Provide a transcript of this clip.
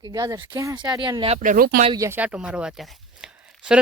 કે ગાજર ક્યાં છે આર્યન ને આપણે રૂપમાં આવી ગયા છે આટો મારવા અત્યારે. સરસ.